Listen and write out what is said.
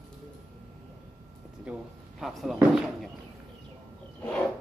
จะดูภาพ slow motion กัน